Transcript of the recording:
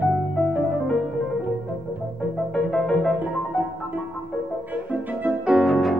(no speech)